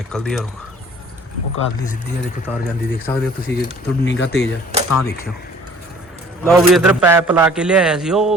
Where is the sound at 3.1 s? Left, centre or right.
Centre.